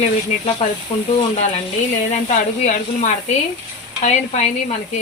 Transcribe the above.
వీటిని ఇట్లా కలుపుకుంటూ ఉండాలండి, లేదంటే అడుగులు మారితే పైన పైన మనకి.